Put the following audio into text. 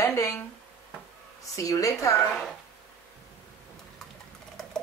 Blending. See you later.